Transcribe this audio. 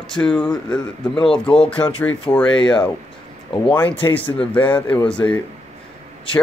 To the middle of gold country for a wine tasting event. It was a